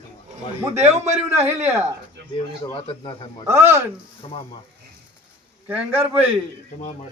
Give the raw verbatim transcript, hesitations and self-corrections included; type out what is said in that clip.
હું દેવ મર્યું નહીં લ્યા. દેવની તો વાત જ ના થાય મારી. અન ખમા માં. ખેંગારભાઈ. ખમા.